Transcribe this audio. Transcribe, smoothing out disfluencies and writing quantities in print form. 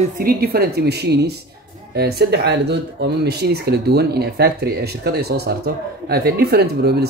Three different machines, saddex aaladood ama machines kala duwan, in a factory, ee shirkad ay soo saarto, have a different probability.